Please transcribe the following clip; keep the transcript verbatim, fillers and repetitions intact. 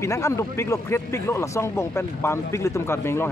Pinang an do piglo create piglo lasong bong pen ban piglo tum Karbi Anglong.